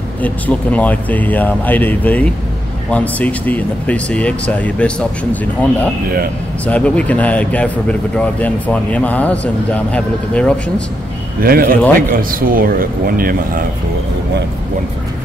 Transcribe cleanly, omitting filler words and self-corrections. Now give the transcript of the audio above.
It's looking like the ADV 160 and the PCX are your best options in Honda. Yeah. So, but we can go for a bit of a drive down and find the Yamahas and have a look at their options. Yeah, I think I saw one Yamaha for 155.